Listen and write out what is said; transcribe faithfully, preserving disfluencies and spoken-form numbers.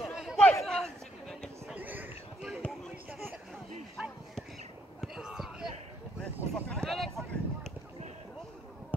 Ouais. Concentré, les gars, concentré.